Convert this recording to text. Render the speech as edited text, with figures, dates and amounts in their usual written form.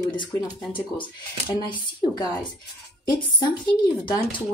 With this Queen of Pentacles. And I see you guys, it's something you've done.